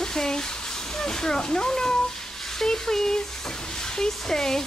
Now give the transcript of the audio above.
Okay. Good girl. No, no. Stay, please. Please stay.